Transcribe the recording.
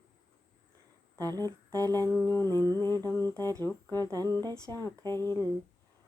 തളിർത്തലഞ്ഞു നിന്നിടും തരുക്കൾ തന്റെ ശാഖയിൽ.